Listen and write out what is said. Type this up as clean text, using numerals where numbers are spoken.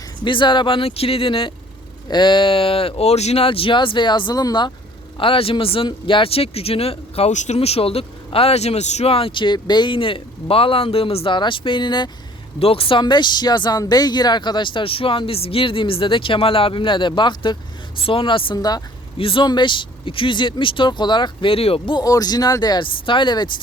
Biz arabanın kilidini orijinal cihaz ve yazılımla aracımızın gerçek gücünü kavuşturmuş olduk. Aracımız şu anki beyni bağlandığımızda araç beynine 95 yazan beygir arkadaşlar, şu an biz girdiğimizde de Kemal abimle de baktık. Sonrasında 115 270 tork olarak veriyor. Bu orijinal değer Style ve.